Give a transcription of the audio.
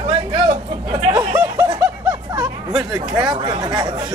Let go. When the captain had